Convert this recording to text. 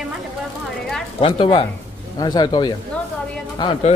¿Qué más le podemos agregar? ¿Cuánto va? No se sabe todavía. No, todavía no. Ah, entonces.